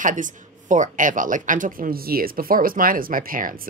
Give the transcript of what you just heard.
Had this forever. Like, I'm talking years. Before it was mine, it was my parents'.